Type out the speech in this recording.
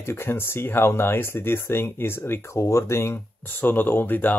You can see how nicely this thing is recording. So not only down